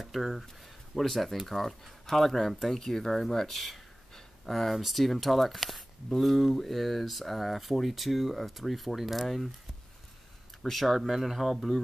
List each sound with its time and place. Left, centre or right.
0.0 s speech: centre
10.6 s speech: centre